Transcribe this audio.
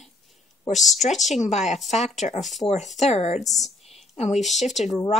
We're stretching by a factor of 4/3, and we've shifted right.